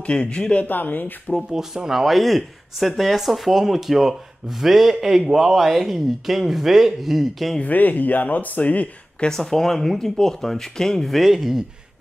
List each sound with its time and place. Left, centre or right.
0.2 s speech: centre
0.7 s speech: left
1.3 s speech: centre
7.6 s speech: left
9.2 s speech: centre